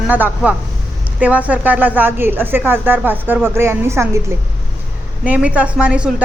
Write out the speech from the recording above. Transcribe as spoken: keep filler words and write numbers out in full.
दाखवा, तेव्हा सरकारला जाग येईल, असे खासदार भास्कर भगरे यांनी सांगितले. नेहमीच अस्मानी सुलतान.